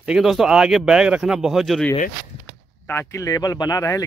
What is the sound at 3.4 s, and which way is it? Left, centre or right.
Speech, left.